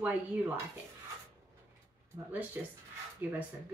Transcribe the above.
Way you like it. But let's just give us a